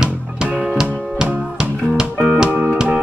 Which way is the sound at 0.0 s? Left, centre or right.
Centre.